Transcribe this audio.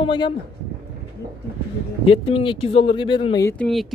Bo'lmaganmi? 7200 dollarga berilmagan. 7200.